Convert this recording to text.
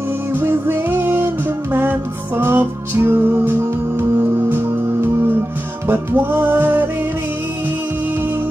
Within the month of June. But what it is.